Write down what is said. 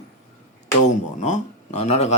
3ပေါ့နော်။နောက်တစ်ခါ။